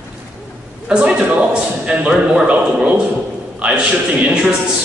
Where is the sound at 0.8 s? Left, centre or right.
Centre.